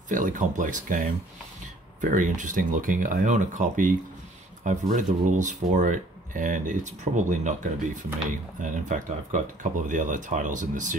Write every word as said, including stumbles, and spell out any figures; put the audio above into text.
Fairly complex game, very interesting looking. I own a copy. I've read the rules for it, and it's probably not gonna be for me. And in fact, I've got a couple of the other titles in the series.